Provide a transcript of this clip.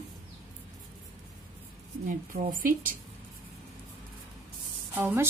Net profit. How much?